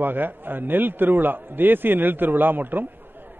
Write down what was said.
நெல் திருவிழா, தேசிய நெல் திருவிழா மற்றும்